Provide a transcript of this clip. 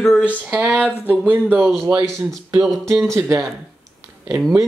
Computers have the Windows license built into them, and